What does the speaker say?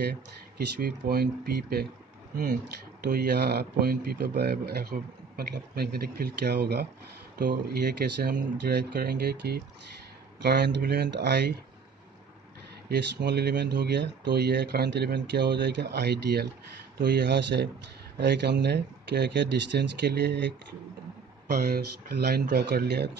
किसी भी point P पे, तो यह पॉइंट P पे मतलब मैग्नेटिक फील्ड क्या होगा, तो ये कैसे हम डिराइव करेंगे कि current element I, ये स्मॉल एलिमेंट हो गया, तो ये करंट एलिमेंट क्या हो जाएगा IDL। तो यहाँ से एक हमने क्या क्या डिस्टेंस के लिए एक लाइन ड्रॉ कर लिया।